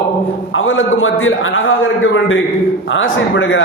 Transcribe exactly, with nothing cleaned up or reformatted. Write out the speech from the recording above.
அவர்களுக்கு மத்தியில் அழகாக இருக்க வேண்டும் ஆசைப்படுகிறார்.